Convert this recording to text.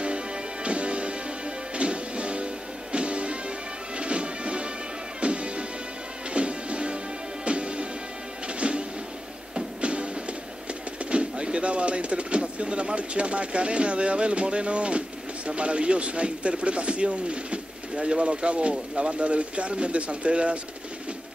Ahí quedaba la interpretación de la marcha Macarena de Abel Moreno, esa maravillosa interpretación que ha llevado a cabo la banda del Carmen de Santeras.